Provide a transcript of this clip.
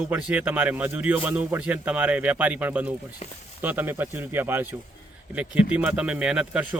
પડશે, તમારે મજૂરીઓ બનવું પડશે અને તમારે વેપારી પણ બનવું પડશે, તો તમે 25 રૂપિયા ભાળશો. એટલે ખેતીમાં તમે મહેનત કરશો.